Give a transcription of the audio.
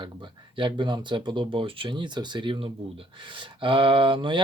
Як би нам це подобалось чи ні, це все рівно буде. Ну, я